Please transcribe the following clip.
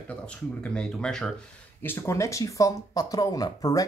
Dat afschuwelijke made to measure, is de connectie van patronen.